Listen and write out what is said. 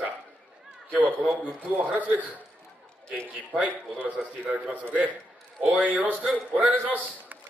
今日はこの鬱憤を晴らすべく元気いっぱい踊らさせていただきますので、応援よろしくお願いいたします。